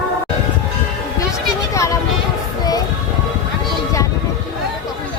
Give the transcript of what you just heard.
বৃষ্টি হতে আরম্ভ করছে, এখন জানি না কি হবে, কখন।